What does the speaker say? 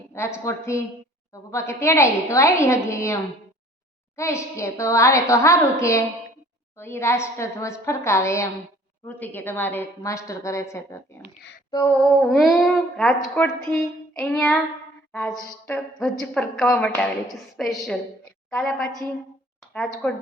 રાજકોટથી. તો પપ્પા કે તેડાવી તો આવી હગે એમ કહીશ કે તો આવે તો સારું કે તો એ રાષ્ટ્રધ્વજ ફરકાવે એમ. કૃતિ કે તમારે માસ્ટર કરે છે તો કે. તો હું રાજકોટથી અહીંયા રાષ્ટ્રધ્વજ ફરકાવવા માટે આવેલી છું સ્પેશિયલ. કાલે પાછી રાજકોટ.